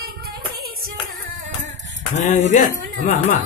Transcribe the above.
ఇదే అమ్మా అమ్మా.